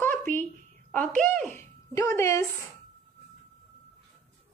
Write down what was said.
Copy. Okay, do this.